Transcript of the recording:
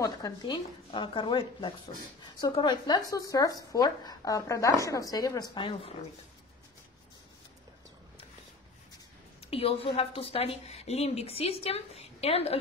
Contain choroid plexus. So choroid plexus serves for production of cerebrospinal fluid. You also have to study limbic system and